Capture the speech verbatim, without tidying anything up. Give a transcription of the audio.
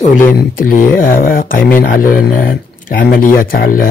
المسؤولين اللي قايمين على العملية تاع.